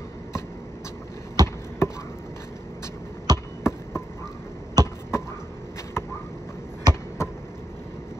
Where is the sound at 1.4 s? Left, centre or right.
Right.